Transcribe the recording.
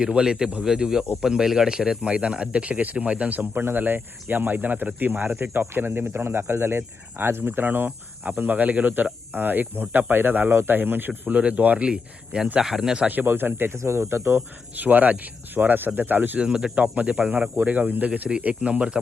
शिरवल येथे भव्य दिव्य ओपन बैलगाडा शर्यत मैदान अध्यक्ष केसरी मैदान संपन्न झालं आहे. या मैदानात रती महारथी टॉपचे नंदी मित्रांनो दाखल झाले आहेत. आज मित्रांनो आपण बघायला गेलो तर एक मोठा पायरा झाला होता हेमंत शेठ फुलोरे द्वारली यांचा हरण्या 622 आणि त्याच्यासोबत होता तो स्वराज. स्वराज सध्या चालू सीझनमध्ये टॉपमध्ये पळणारा कोरेगाव हिंदकेसरी एक नंबरचा.